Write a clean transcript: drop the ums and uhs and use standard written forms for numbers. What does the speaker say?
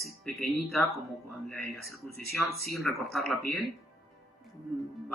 Pequeñita, como con la circuncisión, sin recortar la piel.